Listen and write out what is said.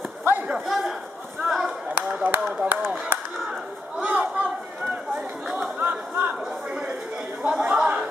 Tá bom, tá bom, tá bom.